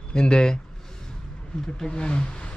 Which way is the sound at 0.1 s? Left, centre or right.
Left.